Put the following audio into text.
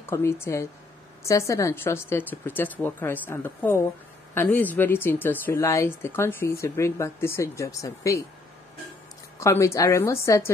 Committed, tested and trusted to protect workers and the poor, and who is ready to industrialize the country to bring back decent jobs and pay. Comrade Aremu said.